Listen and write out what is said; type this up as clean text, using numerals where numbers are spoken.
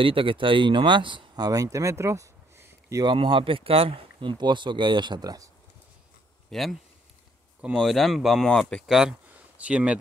Que está ahí nomás, a 20 metros, y vamos a pescar un pozo que hay allá atrás. Bien, como verán, vamos a pescar 100 metros.